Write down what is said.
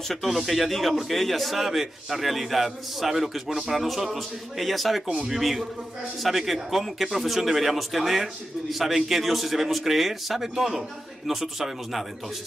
Todo lo que ella diga, porque ella sabe la realidad, sabe lo que es bueno para nosotros, ella sabe cómo vivir, sabe qué profesión deberíamos tener, sabe en qué dioses debemos creer, sabe todo. Nosotros sabemos nada entonces.